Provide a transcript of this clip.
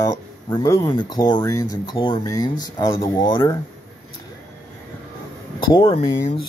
Removing the chlorines and chloramines out of the water. Chloramines